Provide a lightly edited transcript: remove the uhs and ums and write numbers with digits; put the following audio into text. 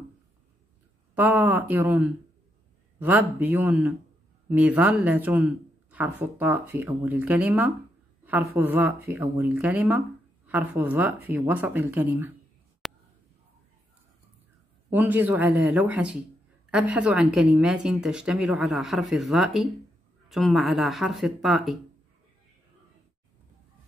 طائر، ظبي، مظلة. حرف الطاء في أول الكلمة، حرف الظاء في أول الكلمة، حرف الظاء في وسط الكلمة. أنجز على لوحتي. أبحث عن كلمات تشتمل على حرف الظاء ثم على حرف الطاء.